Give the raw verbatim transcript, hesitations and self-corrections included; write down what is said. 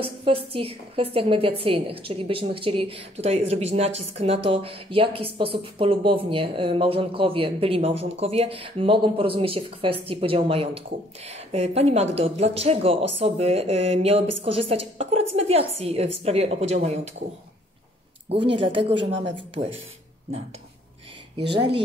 W kwestii, kwestiach mediacyjnych, czyli byśmy chcieli tutaj zrobić nacisk na to, w jaki sposób polubownie małżonkowie, byli małżonkowie, mogą porozumieć się w kwestii podziału majątku. Pani Magdo, dlaczego osoby miałyby skorzystać akurat z mediacji w sprawie o podział majątku? Głównie dlatego, że mamy wpływ na to. Jeżeli